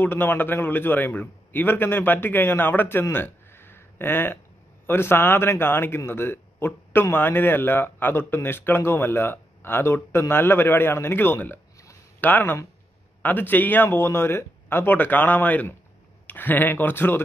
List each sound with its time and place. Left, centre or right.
0.0 s a man's voice: left